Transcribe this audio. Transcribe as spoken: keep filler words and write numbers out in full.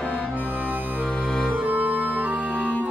(no speech)